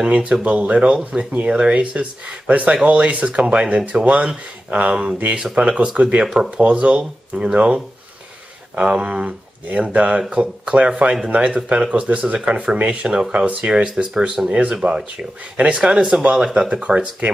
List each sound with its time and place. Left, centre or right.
0.3 s speech: right
6.2 s speech: centre
6.5 s speech: right
15.5 s speech: right
15.8 s speech: centre
16.1 s speech: right